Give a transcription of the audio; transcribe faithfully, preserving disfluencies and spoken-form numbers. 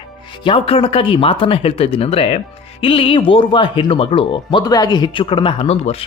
ಯಾವ ಕಾರಣಕ್ಕಾಗಿ ಈ ಮಾತನ್ನ ಹೇಳ್ತಾ ಇದ್ದೀನಿ ಅಂದ್ರೆ, ಇಲ್ಲಿ ಓರ್ವ ಹೆಣ್ಣು ಮಗಳು ಮದುವೆ ಆಗಿ ಹೆಚ್ಚು ಕಡಿಮೆ ಹನ್ನೊಂದು ವರ್ಷ.